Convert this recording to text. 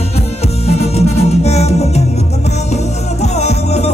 งามตรงยังกันมา